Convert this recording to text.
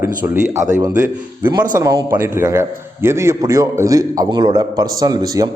அப்படின்னு சொல்லி அதை வந்து விமர்சனமாகவும் பண்ணிட்டு இருக்காங்க. எது எப்படியோ இது அவங்களோட பர்சனல் விஷயம்.